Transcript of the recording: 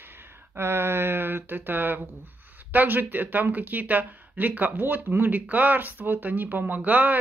Это также там какие-то вот мы лекарства, вот они помогают.